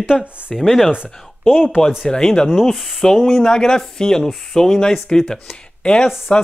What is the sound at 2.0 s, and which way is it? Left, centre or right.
Speech, centre.